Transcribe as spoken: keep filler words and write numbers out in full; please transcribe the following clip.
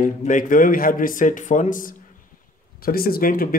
like the way we had reset phones. So this is going to be